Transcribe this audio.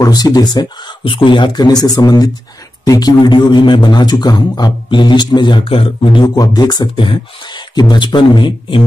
पड़ोसी देश है उसको याद करने से संबंधित ट्रिकी वीडियो भी मैं बना चुका हूं। आप प्लेलिस्ट में जाकर वीडियो को आप देख सकते हैं कि बचपन में।